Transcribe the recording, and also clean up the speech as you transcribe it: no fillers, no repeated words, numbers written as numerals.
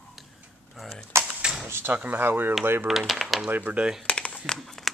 Alright. I was just talking about how we were laboring on Labor Day.